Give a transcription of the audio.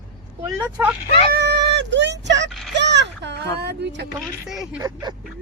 পড়লো ছক্কা, দুই ছক্কা, দুই ছক্কা পড়ছে।